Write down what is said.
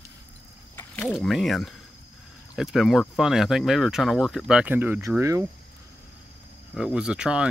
Oh man, it's been worked funny. I think maybe we're trying to work it back into a drill. It was a triangle.